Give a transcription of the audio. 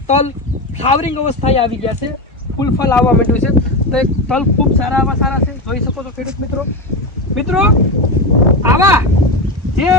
તલ ફ્લાવરિંગ અવસ્થાએ આવી ગયા છે, ફૂલ ફલ આવવા માંડ્યું છે. તો એક તલ ખૂબ સારા એવા સારા છે, જોઈ શકો છો ખેડૂત મિત્રો. મિત્રો, આવા જે